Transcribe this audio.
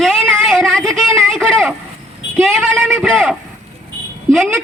ఏ రాజకీయ నాయకుడు కేవలం ఇప్పుడు ఎన్ని